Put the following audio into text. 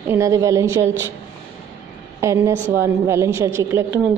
ایہناں دے ویلنس شیل چ NS1 wellness شیل چ اک الیکٹران ہوندا۔